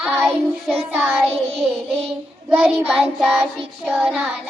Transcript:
आयुष्य सारे गेले गरिबांच्या शिक्षणाला.